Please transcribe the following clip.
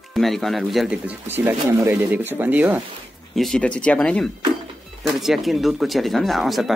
बिमारीको अनुहार उज्यालो देख्दा चाहिँ खुसी लाग्यो। यहाँ मुरै ल्याइदिएको छु भनिदियो हो। योसित चाहिँ चिया बनाइदिउँ, तर चिया के दुधको चियाले झन् असर।